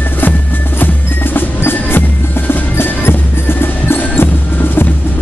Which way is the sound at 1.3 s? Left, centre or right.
Left.